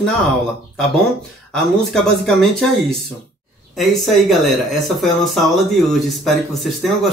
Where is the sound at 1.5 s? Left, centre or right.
Centre.